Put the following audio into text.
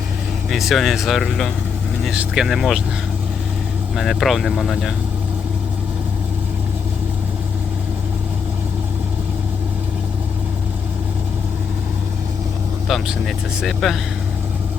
Він сьогодні за рулем, мені ж таке не можна. У мене прав нема на нього. Вон там пшениця сипе.